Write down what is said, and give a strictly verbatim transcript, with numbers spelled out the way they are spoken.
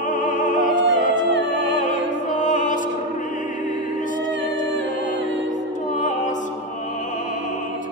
Hat getan das Christkindlein, das hat.